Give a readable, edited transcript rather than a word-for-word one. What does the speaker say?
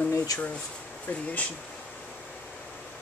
Nature of radiation.